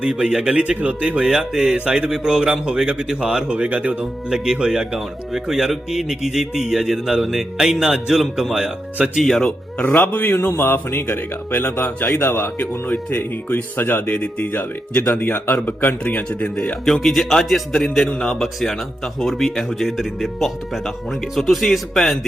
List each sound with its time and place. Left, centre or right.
0.0 s a man's voice: centre
9.8 s speech: left
16.8 s speech: centre